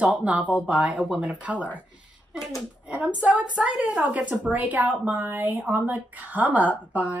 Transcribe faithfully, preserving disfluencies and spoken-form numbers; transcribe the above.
Adult novel by a woman of color. And, and I'm so excited. I'll get to break out my On the Come Up by